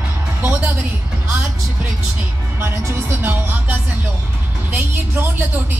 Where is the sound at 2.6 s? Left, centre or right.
Right.